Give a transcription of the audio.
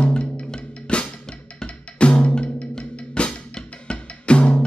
(no speech)